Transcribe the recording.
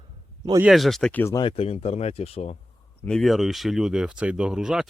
Ну, є же ж такі, знаєте, в інтернеті, що невіруючі люди в цей догружать.